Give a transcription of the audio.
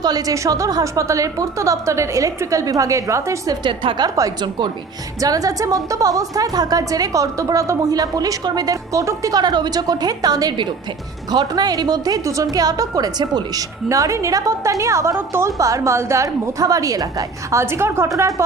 কলেজের সদর হাসপাতালের পূর্ত দপ্তরের ইলেকট্রিক্যাল বিভাগের রাতের শিফটে থাকার কয়েকজন কর্মী। জানা যাচ্ছে, মদ্যপ অবস্থায় থাকার জেরে কর্তব্যরত মহিলা পুলিশ কর্মীদের কটূক্তি করার অভিযোগ ওঠে তাঁদের বিরুদ্ধে। ঘটনায় এরই মধ্যে দুজনকে আটক করেছে পুলিশ। নারী নিরাপত্তা নিয়ে আবারও তোলপাড় মালদার মোথাবাড়ি এলাকায়। আরজিকর ঘটনার পর।